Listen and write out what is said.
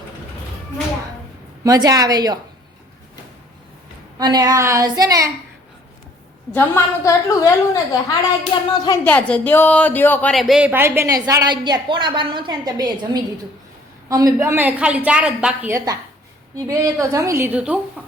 મજા આવે યો. અને આ છે ને જમવાનું તો એટલું વહેલું ને કે 11:30 નો થાય ને ત્યાં જ દ્યો દ્યો કરે. બે ભાઈ બેને 11:30, 11:45 નો થાય ને ત્યાં બે જમી લીધું. અમે ખાલી ચાર જ બાકી હતા, એ બે તો જમી લીધું તું.